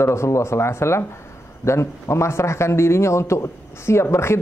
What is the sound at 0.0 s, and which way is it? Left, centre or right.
A man's voice, left.